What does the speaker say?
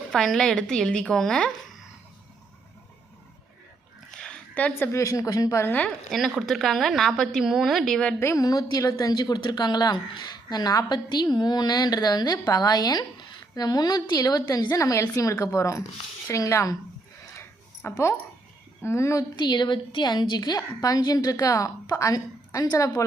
ஃபைனலாக எடுத்து எழுதிக்கோங்க. Third subdivision question பாருங்கள். என்ன கொடுத்துருக்காங்க? 43 டிவைட் பை 375 கொடுத்துருக்காங்களா? இந்த 43ன்றதை வந்து பகாயன், இந்த 375 தான் நம்ம எல்சிஎம் எடுக்க போகிறோம். சரிங்களா? அப்போது 375க்கு பஞ்சுன்னு இருக்கா? அப்போ அஞ்சால்.